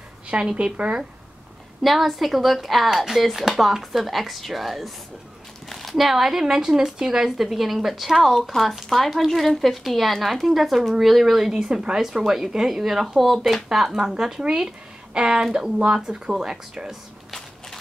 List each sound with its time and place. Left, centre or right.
0.3 s a woman's voice: centre
1.8 s speech: centre